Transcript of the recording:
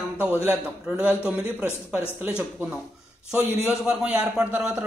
అంతా వదిలేద్దాం, 2009 ప్రస్తుత పరిస్థితులే చెప్పుకుందాం. సో ఈ నియోజకవర్గం ఏర్పాటు తర్వాత